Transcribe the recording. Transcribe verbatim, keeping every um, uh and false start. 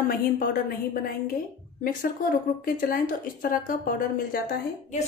महीन पाउडर नहीं बनाएंगे। मिक्सर को रुक रुक के चलाएं तो इस तरह का पाउडर मिल जाता है।